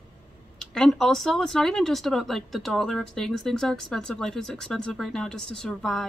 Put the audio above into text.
And also, it's not even just about like the dollar of things. Things are expensive. Life is expensive right now just to survive.